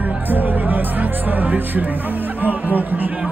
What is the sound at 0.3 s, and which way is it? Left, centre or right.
Music, right.